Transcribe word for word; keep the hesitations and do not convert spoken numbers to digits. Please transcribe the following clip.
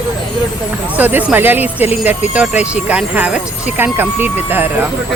So this Malayali is telling that without rice she can't have it. She can't complete with her. Uh,